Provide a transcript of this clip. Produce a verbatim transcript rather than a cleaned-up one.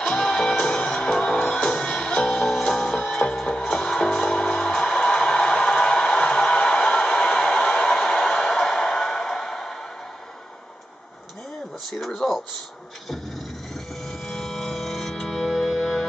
And let's see the results.